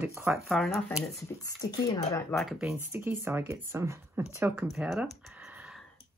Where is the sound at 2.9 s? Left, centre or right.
Right.